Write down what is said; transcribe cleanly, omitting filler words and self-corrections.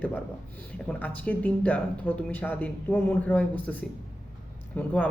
পারবা। এখন আজকের দিনটা ধরো তুমি সারাদিন তোমার মন খারাপ, আমি বুঝতেছি মন খারাপ।